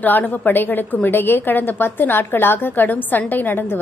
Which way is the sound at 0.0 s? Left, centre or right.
Left.